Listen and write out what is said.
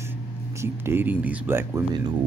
Keep dating these black women who